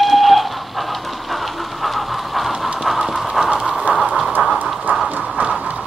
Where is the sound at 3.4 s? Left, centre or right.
Centre.